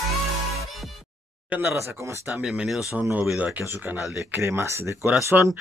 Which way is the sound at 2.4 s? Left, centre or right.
Centre.